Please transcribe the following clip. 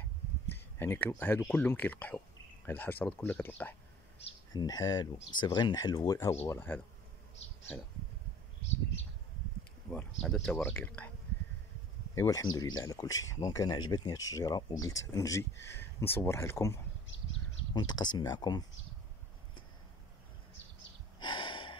يعني هادو كلهم كيلقحوا، هاد الحشرات كلها كتلقح. النحال c'est vrai، النحل هو ها هو voilà، هذا voilà، هذا تا هو راه كيلقح. ايوا الحمد لله على كل شيء. donc أنا عجبتني هاد الشجيره وقلت نجي نصورها لكم ونتقاسم معكم.